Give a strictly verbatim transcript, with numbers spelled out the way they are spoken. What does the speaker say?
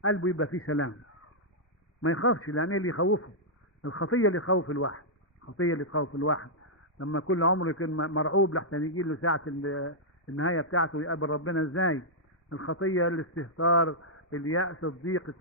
قلبه يبقى فيه سلام، ما يخافش. لأن إيه اللي يخوفه؟ الخطية اللي تخوف الواحد، الخطية اللي تخوف الواحد. لما كل عمره يكون مرعوب لحسن يجي له ساعة النهاية بتاعته ويقابل ربنا إزاي. الخطية، الاستهتار، اليأس، الضيق.